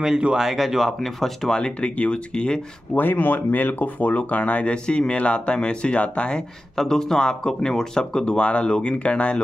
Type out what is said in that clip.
Mail जो आएगा, जो आपने फर्स्ट वाली ट्रिक यूज की है वही मेल को फॉलो करना है। जैसे ही मेल आता है, मैसेज आता है, तब दोस्तों आपको अपने व्हाट्सअप को दोबारा लॉगिन करना है।